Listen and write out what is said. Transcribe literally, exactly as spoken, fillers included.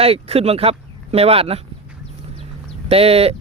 ได้ขึ้นบังคับแม่วาดนะ แต่